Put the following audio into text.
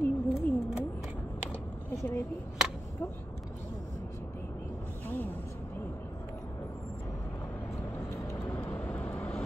You laying, right? That's your baby? Go. Oh, that's your baby. Oh, that's your baby.